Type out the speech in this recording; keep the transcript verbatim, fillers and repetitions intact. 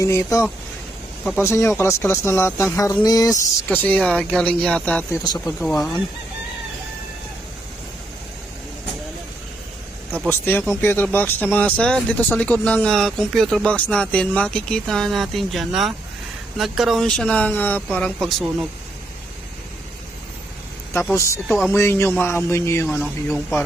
Nito. Papansin nyo, kalas-kalas na lahat ng harness kasi uh, galing yata dito sa paggawaan. Tapos ito yung computer box niya, mga sir. Dito sa likod ng uh, computer box natin, makikita natin dyan na nagkaroon siya ng uh, parang pagsunog. Tapos ito, amoyin nyo, maamoy nyo yung ano, yung parang